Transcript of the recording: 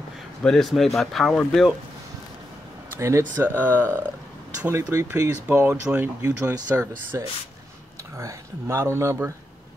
But it's made by Powerbuilt, and it's a 23-piece ball joint U-joint service set. All right, model number.